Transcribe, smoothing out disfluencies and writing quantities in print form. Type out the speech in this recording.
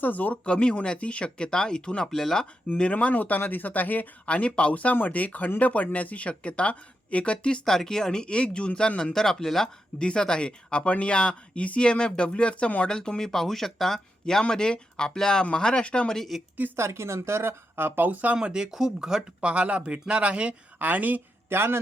जोर कमी होण्याची शक्यता इथून आपल्याला निर्माण होताना दिसत आहे आणि पावसामध्ये खंड पडण्याची शक्यता 31 तारखे आणि 1 जूनचा नंतर आपल्याला दिसत आहे. आपण या ECMWFचं मॉडेल तुम्ही पाहू शकता. यामध्ये आपल्या महाराष्ट्रामध्ये 31 तारखेनंतर पावसामध्ये खूप घट पाहायला भेटणार आहे आणि त्यानंतर.